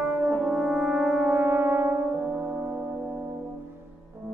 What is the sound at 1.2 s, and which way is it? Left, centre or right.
Music, right.